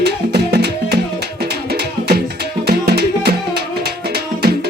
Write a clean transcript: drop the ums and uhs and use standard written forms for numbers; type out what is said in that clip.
మంద కృష్ణ మాదిగరో.